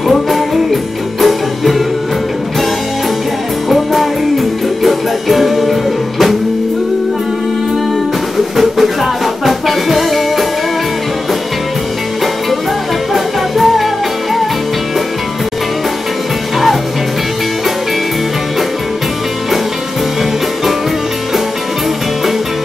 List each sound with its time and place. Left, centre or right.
1.2 s music: centre
3.6 s music: centre
8.5 s music: centre
13.1 s music: centre